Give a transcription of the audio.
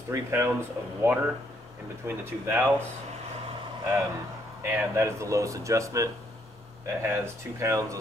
3 pounds of water in between the two valves, and that is the lowest adjustment. That has 2 pounds of